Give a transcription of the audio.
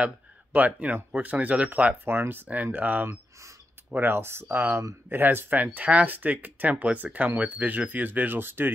But, you know, works on these other platforms. And what else? It has fantastic templates that come with Visual Studio.